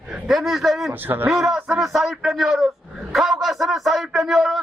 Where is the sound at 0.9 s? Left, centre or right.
Right.